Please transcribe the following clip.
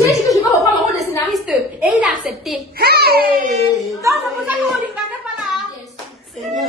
J'ai dit que je vais reprendre mon rôle de scénariste et il a accepté. Hey! Donc c'est pour ça que Olinga n'est pas là. Bien sûr.